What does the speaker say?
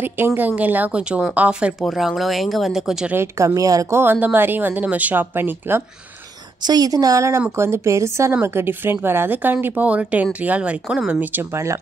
எங்கெங்கெல்லாம் கொஞ்சம் ஆஃபர் போடுறாங்களோ, எங்கே வந்து கொஞ்சம் ரேட் கம்மியாக இருக்கோ அந்த மாதிரி வந்து நம்ம ஷாப் பண்ணிக்கலாம். ஸோ இதனால நமக்கு வந்து பெருசாக நமக்கு டிஃப்ரெண்ட் வராது. கண்டிப்பாக ஒரு 10 ரியால் வரைக்கும் நம்ம மிச்சம் பண்ணலாம்.